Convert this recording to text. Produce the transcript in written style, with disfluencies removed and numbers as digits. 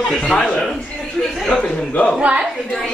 Tyler, look at him go. What?